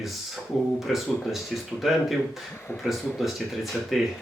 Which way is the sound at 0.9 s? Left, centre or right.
Centre.